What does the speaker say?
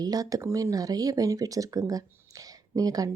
எல்லாத்துக்குமே நிறைய பெனிஃபிட்ஸ் இருக்குங்க. நீங்கள்.